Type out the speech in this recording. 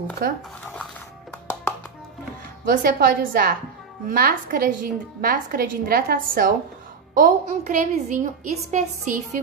Você pode usar máscara de hidratação ou um cremezinho específico.